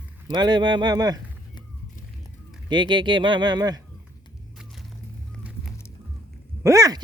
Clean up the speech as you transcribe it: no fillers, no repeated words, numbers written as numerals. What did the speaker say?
มาเลย มา มา มา เก เก เก มา มา มา เฮ้ย